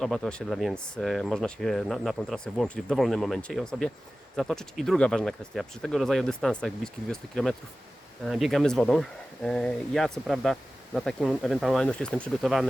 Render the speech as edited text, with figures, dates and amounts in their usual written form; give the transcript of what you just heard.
Oba te osiedla, więc można się na tą trasę włączyć w dowolnym momencie i ją sobie zatoczyć. I druga ważna kwestia, przy tego rodzaju dystansach bliskich 20 km biegamy z wodą. Ja co prawda na taką ewentualność jestem przygotowany.